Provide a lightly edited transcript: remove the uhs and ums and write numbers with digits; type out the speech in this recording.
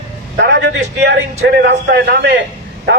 তারা যদি স্টিয়ারিং ছেড়ে রাস্তায় নামে।